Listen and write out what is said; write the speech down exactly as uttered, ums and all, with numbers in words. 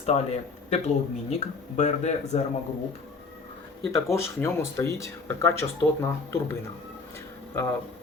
Сталі теплообмінник B R D Zerma Group. І також в ньому стоїть така частотна турбина. Е,